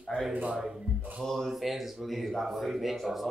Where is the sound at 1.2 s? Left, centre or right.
Centre.